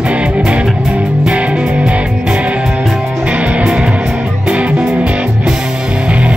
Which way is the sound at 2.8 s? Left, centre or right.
Centre.